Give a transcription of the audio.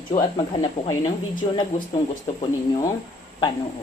At maghanap po kayo ng video na gustong-gusto po ninyong panood.